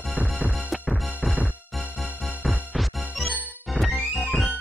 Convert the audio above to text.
(no speech)